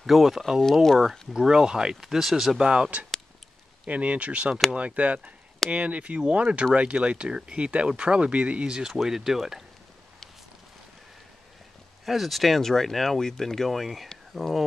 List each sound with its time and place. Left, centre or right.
0.0 s speech: centre
2.0 s speech: centre
2.6 s speech: centre
3.8 s speech: right; by 9.7 s centre
12.1 s speech: centre